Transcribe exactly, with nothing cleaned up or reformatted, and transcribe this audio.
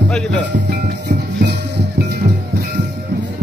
Gitu.